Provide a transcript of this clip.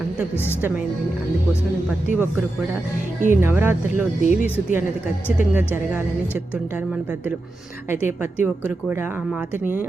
అంత విశిష్టమైంది. అందుకోసం ప్రతి ఒక్కరు కూడా ఈ నవరాత్రుల్లో దేవీ స్తుతి అనేది ఖచ్చితంగా జరగాలని చెప్తుంటారు మన పెద్దలు. అయితే ప్రతి ఒక్కరు కూడా ఆ మాతని